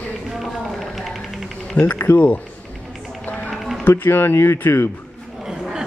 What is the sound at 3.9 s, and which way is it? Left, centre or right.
Speech, left.